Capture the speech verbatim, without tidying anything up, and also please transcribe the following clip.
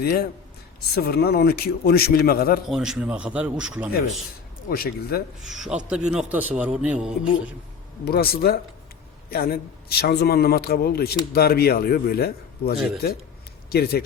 Diye sıfırdan on iki on üç milime kadar. on üç milime kadar uç kullanıyoruz. Evet. O şekilde. Şu altta bir noktası var. O ne o? Bu, burası da yani şanzımanlı matkap olduğu için darbeyi alıyor böyle bu vaziyette. Evet. Geri tekrar.